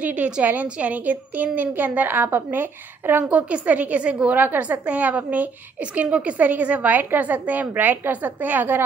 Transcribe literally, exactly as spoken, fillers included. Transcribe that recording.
Three day challenge, यानी कि तीन दिन के अंदर आप अपने रंग को किस तरीके से गोरा कर सकते हैं, आप अपनी स्किन को किस तरीके से वाइट कर सकते हैं, ब्राइट कर सकते हैं। अगर।